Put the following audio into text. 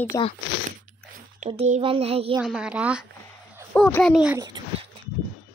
क्या तो डे 1 है ये हमारा। ओ मैं नहीं आ रही।